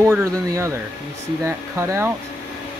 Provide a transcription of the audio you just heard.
Shorter than the other. You see that cutout?